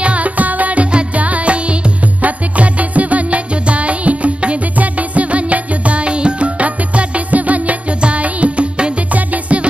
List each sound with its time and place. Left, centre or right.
0.0 s music: right